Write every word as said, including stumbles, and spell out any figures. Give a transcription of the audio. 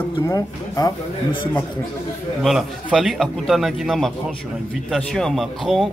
Exactement à monsieur. Macron. Voilà. Fally akutanaki na Macron sur invitation ya Macron.